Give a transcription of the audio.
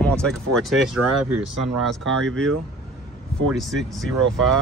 I'm gonna take it for a test drive here at Sunrise Collierville, 4605.